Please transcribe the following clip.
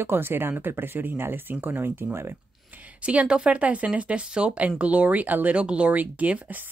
Considerando que el precio original es $5.99. Siguiente oferta es en este Soap and Glory, A Little Glory Gift.